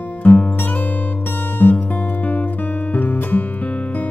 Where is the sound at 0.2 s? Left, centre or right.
Left.